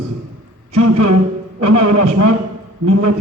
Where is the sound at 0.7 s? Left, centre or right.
Right.